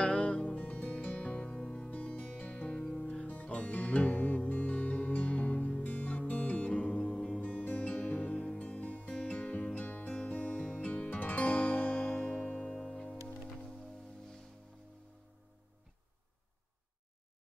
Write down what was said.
On the moon.